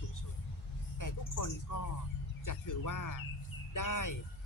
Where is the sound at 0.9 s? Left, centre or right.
Left.